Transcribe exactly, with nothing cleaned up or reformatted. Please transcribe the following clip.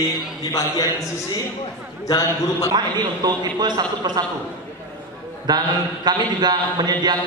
Di bagian sisi Jalan Guru Pertama ini untuk tipe satu per satu. Dan kami juga menyediakan.